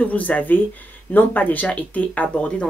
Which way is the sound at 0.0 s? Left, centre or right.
Left.